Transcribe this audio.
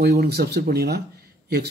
Y ஒனுக்கு substitute பண்ணிங்கன்னா X.